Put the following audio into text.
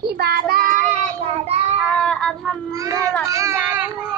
Bye bye. अब हम घर वापस जा रहे हैं।